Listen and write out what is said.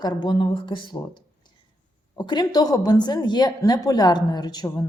Карбонових кислот. Окрім того, бензин є неполярною речовиною.